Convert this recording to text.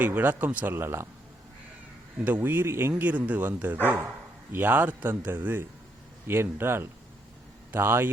விளக்கம் சொல்லலாம். இந்த உயிர் எங்கிருந்து வந்தது, யார் தந்தது என்றால் தாயும்.